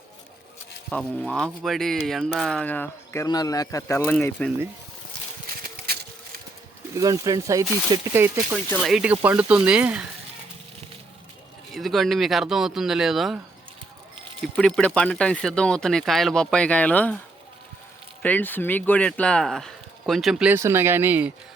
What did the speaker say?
పాపం ఆకుపడి ఎండ కిరణాలు లేక తెల్లంగా అయిపోయింది. ఇదిగోండి ఫ్రెండ్స్, అయితే ఈ చెట్టుకి అయితే కొంచెం లైట్గా పండుతుంది. ఇదిగోండి, మీకు అర్థమవుతుందో లేదో, ఇప్పుడిప్పుడే పండటానికి సిద్ధం అవుతున్నాయి కాయలు, బొప్పాయి కాయలు. ఫ్రెండ్స్, మీకు కూడా ఇట్లా కొంచెం ప్లేస్ ఉన్నా కానీ.